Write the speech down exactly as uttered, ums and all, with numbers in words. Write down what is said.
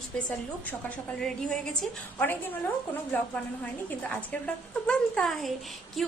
Special look, সকাল সকাল ready হয়ে গেছি। অনেকদিন হলো কোনো ব্লগ বানানো হয়নি, কিন্তু আজকের ব্লগ তো বানতা হে। কিউ।